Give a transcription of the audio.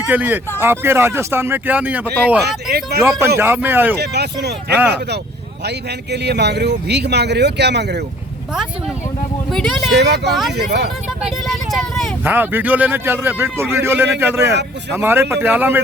के लिए। आपके राजस्थान में क्या नहीं है, बताओ आप, जो आप पंजाब में आए हो। बात सुनो, एक बात बताओ, भाई बहन के लिए मांग रहे हो, भीख मांग रहे हो, क्या मांग रहे हो? बात सुनो, वीडियो ले सेवा कौन सी सेवा? सब वीडियो लेने चल रहे हैं। हाँ, वीडियो लेने चल रहे हैं, बिल्कुल वीडियो लेने चल रहे हैं। हमारे पटियाला में।